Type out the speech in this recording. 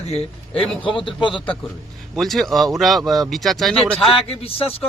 দিয়ে এই মুখ্যমন্ত্রী পদত্যাগ করবে। বলছে ওরা বিচার চায় না, ওরা ছায়াকে বিশ্বাস।